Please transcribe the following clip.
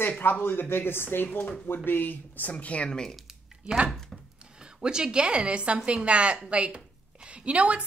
Probably the biggest staple would be some canned meat. Yeah. Which again is something that, like, you know what's